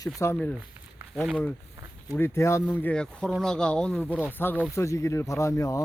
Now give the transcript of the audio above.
13일 오늘 우리 대한민국의 코로나가 오늘부로 싹 없어지기를 바라며.